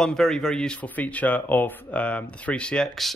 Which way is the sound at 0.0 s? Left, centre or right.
Centre.